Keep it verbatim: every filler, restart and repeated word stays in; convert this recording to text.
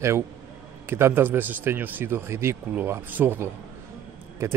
Eu, que tantas veces teño sido ridículo, absurdo, que.